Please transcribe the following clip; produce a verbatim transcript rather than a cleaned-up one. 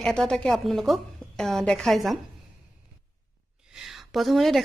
এটা এটাকৈ আপোনালোকক দেখাই যাম। প্ৰথমতে।